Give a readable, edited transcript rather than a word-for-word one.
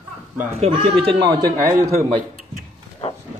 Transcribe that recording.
បាទ ធ្វើជាតិវាចេញមកអញ្ចឹងឯងយើងធ្វើមិន?